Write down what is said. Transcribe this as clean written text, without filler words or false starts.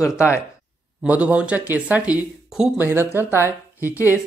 करताय. मधुभाऊंच्या केससाठी खूप मेहनत करताय. ही केस.